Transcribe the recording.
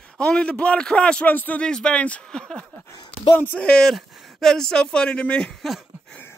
Only the blood of Christ runs through these veins. Bumps ahead. That is so funny to me.